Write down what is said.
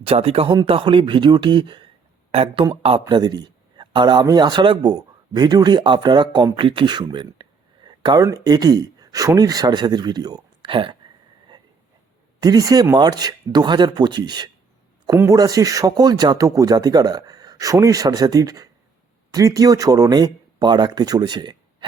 জাতিকা হন তাহলে ভিডিওটি একদম আপনাদেরই। আর আমি আশা রাখব ভিডিওটি আপনারা কমপ্লিটলি শুনবেন, কারণ এটি শনির সাড়ে সাতির ভিডিও। হ্যাঁ, 30শে মার্চ 2025 কুম্ভ রাশির সকল জাতক ও জাতিকারা শনির সাড়ে সাতির তৃতীয় চরণে পা রাখতে চলেছে।